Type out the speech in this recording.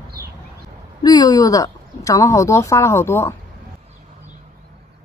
绿油油的，长了好多，发了好多。